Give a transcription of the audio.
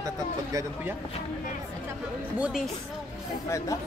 Tatatpaggadan to ya? Buddhist. Ay, da?